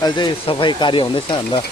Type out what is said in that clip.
अहिले चाहिँ सफाइ कार्य हुँदैछ हाम्रा।